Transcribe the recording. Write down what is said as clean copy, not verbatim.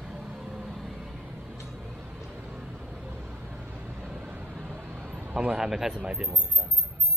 他们还没开始买电风扇。